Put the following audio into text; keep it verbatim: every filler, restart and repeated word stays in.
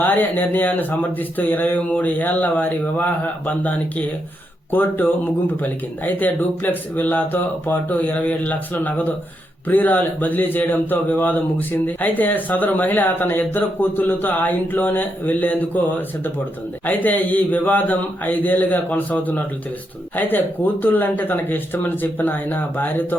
భార్య నిర్ణయాన్ని సమర్థిస్తూ ఇరవై మూడు ఏళ్ల వారి వివాహ బంధానికి కోర్టు ముగింపు పలికింది. అయితే డూప్లెక్స్ విల్లాతో పాటు ఇరవై ఏడు లక్షల నగదు ప్రియురాలు బదిలీ చేయడంతో వివాదం ముగిసింది. అయితే సదరు మహిళ తన ఇద్దరు కూతుళ్లతో ఆ ఇంట్లోనే వెళ్లేందుకు సిద్ధపడుతుంది. అయితే ఈ వివాదం ఐదేళ్లుగా కొనసాగుతున్నట్లు తెలుస్తుంది. అయితే కూతుళ్ళంటే తనకి ఇష్టమని చెప్పిన ఆయన భార్యతో.